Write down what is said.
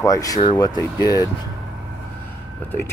Quite sure what they did, but they